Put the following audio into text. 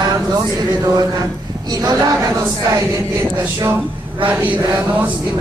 Nos debedornan, i no laga nos kai den tentashon, ma libra nos di.